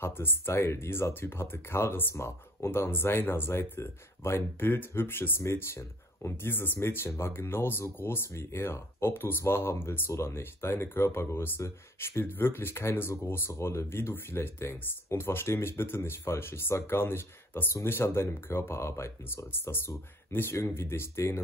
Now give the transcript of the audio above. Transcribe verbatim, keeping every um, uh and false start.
Hatte Style, dieser Typ hatte Charisma und an seiner Seite war ein bildhübsches Mädchen. Und dieses Mädchen war genauso groß wie er. Ob du es wahrhaben willst oder nicht, deine Körpergröße spielt wirklich keine so große Rolle, wie du vielleicht denkst. Und versteh mich bitte nicht falsch, ich sag gar nicht, dass du nicht an deinem Körper arbeiten sollst, dass du nicht irgendwie dich dehnen